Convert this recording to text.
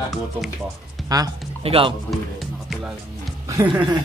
Gutom pa. Ha? Ikaw? Nakatula lang.